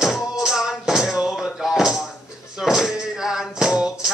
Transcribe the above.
Hold until the dawn, serene and full.